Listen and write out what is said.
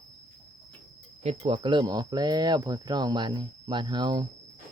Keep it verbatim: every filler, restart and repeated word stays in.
เห็ดปวกก็เริ่มออกแล้วพ่อพี่น้องบ้านนี้บ้านเฮา